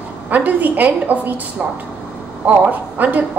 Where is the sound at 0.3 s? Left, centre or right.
Right.